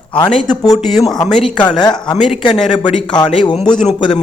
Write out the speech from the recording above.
அனைத்து போட்டியும் அமெரிக்காவில் அமெரிக்க நேரப்படி காலை 9:30.